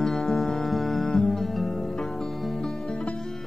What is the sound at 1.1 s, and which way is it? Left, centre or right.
Music, centre.